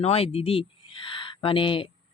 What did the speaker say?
নয় দিদি, মানে।